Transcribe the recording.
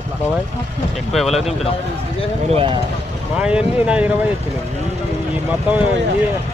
బాబాయ్. ఎక్కువ ఇవ్వలేదు దింపినాం. మా ఎన్ని నా 20 వచ్చినాయి. ఈ మొత్తం.